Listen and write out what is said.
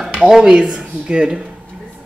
Always good.